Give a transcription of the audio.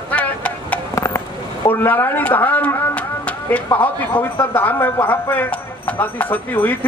और नारायणी धाम एक बहुत ही पवित्र धाम है, वहां पे दादी सती हुई थी।